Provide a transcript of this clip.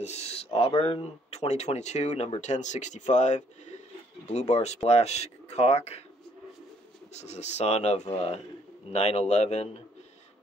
Is Auburn 2022, number 1065, Blue Bar Splash Cock. This is a son of 911.